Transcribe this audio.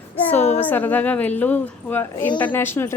So సరదాగా వెళ్ళు, international.